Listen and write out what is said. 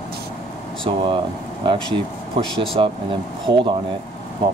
So I actually pushed this up and then pulled on it while